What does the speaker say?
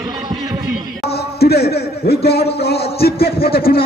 Today we got chief guest for the tournament.